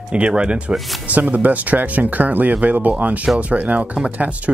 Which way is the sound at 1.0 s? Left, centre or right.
Right.